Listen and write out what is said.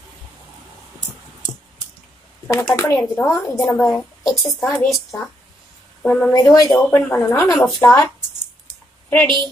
நம்ம கட் பண்ணி எடுத்துட்டோம். இதை நம்ம எக்ஸஸ் தான், வேஸ்ட் தான். நம்ம மெதுவாக இதை ஓப்பன் பண்ணோம்னா நம்ம ஃப்ளார் ரெடி.